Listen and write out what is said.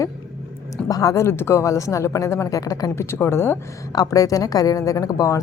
బాగా రుద్దుకోవాలి. అసలు నలుపు అనేది మనకి ఎక్కడ కనిపించకూడదు. అప్పుడైతేనే కర్రీ అనేది కనుక బాగుంటుంది.